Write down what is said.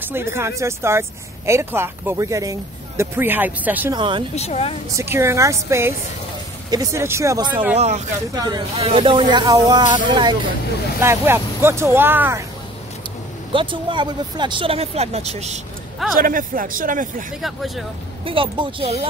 Actually, the concert starts 8 o'clock, but we're getting the pre-hype session on. We sure are. Securing our space. If you see the three of us a walk, we down here a walk like we have go to war. Go to war with the flag. Show them a flag, not Trish. Oh. Show them a flag. Show them a flag. Big up Buju. Big up Buju.